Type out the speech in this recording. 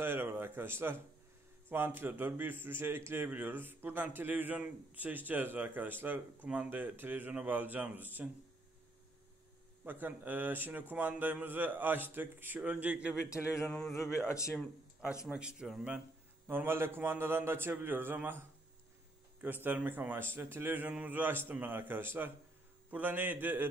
Var arkadaşlar. Vantilatör, bir sürü şey ekleyebiliyoruz. Buradan televizyon seçeceğiz arkadaşlar. Kumandayı televizyona bağlayacağımız için. Bakın şimdi kumandamızı açtık. Şu öncelikle bir televizyonumuzu bir açayım, açmak istiyorum ben. Normalde kumandadan da açabiliyoruz ama göstermek amaçlı. Televizyonumuzu açtım ben arkadaşlar. Burada neydi?